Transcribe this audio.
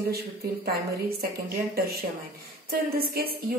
Between primary, secondary and tertiary amine. So in this case, you